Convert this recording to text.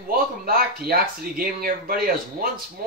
Welcome back to Yak City Gaming, everybody, as once more.